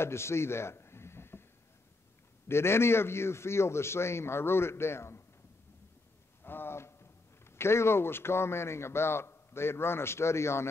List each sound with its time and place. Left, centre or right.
0.0 s a sound: left
2.4 s a man's voice: left
6.4 s a man's voice: left